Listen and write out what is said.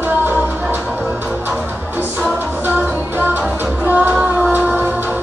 E só vontade de alegrar.